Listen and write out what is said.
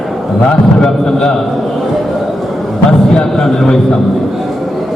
రాష్ట్ర వ్యాప్తంగా బస్ యాత్ర నిర్వహిస్తాము.